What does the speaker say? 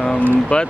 But